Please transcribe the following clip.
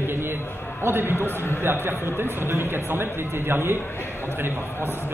Gagné en débutant, s'il vous plaît, à Clairefontaine sur 2400 mètres l'été dernier, entraîné par Francis.